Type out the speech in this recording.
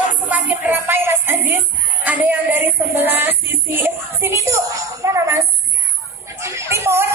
Semakin ramai Mas Aziz. Ada yang dari sebelah sisi sini tuh mana Mas? Timur.